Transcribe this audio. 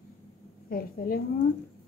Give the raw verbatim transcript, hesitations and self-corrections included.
فلفلمون.